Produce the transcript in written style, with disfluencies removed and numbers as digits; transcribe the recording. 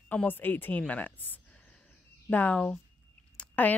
almost 18 minutes. Now, I